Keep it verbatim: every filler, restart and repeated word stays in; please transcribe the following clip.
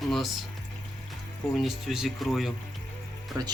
У нас повністю з ікрою.